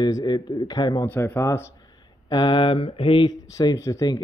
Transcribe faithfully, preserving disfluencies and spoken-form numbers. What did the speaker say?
It came on so fast. Um, he seems to think.